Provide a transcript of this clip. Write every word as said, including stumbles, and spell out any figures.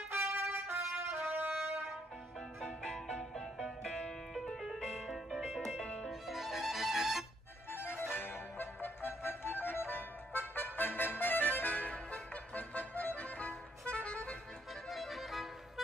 (no speech)